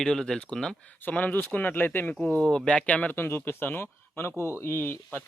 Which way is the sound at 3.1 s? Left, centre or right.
Left.